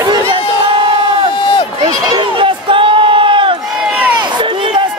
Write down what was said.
Speed the start! Speed the start! Speed the